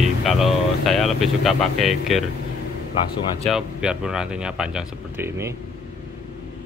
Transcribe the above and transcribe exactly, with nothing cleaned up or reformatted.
Kalau saya lebih suka pakai gear langsung aja, biarpun rantainya panjang seperti ini.